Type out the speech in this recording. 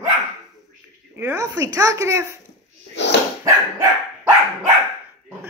You're awfully talkative.